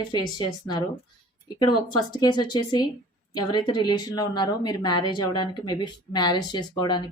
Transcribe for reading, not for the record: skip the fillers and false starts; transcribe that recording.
Face చేస్తున్నారు. ఇక్కడ ఒక ఫస్ట్ కేసు వచ్చేసి ఎవరైతే రిలేషన్లో ఉన్నారో మీరు మ్యారేజ్ అవ్వడానికి, మేబీ మ్యారేజ్ చేసుకోవడానికి.